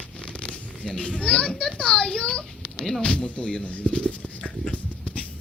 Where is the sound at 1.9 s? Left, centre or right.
Left.